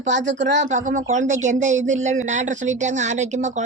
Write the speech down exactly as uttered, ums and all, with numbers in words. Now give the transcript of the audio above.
பார்த்துக்குறோம். பக்கமாக குழந்தைக்கு எந்த இது இல்லைன்னு டாக்டர் சொல்லிட்டாங்க. ஆரோக்கியமாக.